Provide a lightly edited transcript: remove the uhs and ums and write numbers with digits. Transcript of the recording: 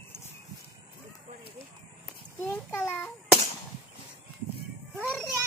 Pink colour.